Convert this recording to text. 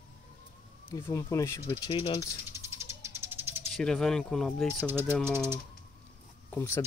Îi vom pune și pe ceilalți și revenim cu un update să vedem cum se.